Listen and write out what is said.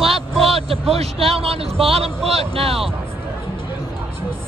Left foot to push down on his bottom foot now.